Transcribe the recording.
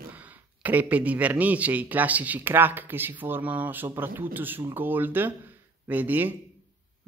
Crepe di vernice, i classici crack che si formano soprattutto sul gold, vedi?